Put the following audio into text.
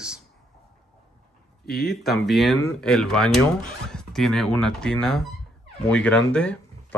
Y también el baño tiene una tina muy grande.